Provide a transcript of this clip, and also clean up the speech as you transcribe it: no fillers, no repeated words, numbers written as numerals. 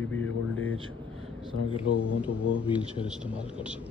भी old age इस तरह के लोग हों तो वो व्हील चेयर इस्तेमाल कर सकते।